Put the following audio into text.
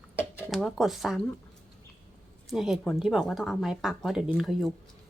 แล้วก็กดซ้ำเนี่ยเหตุผลที่บอกว่าต้องเอาไม้ปักเพราะเดี๋ยวดินเขายุบ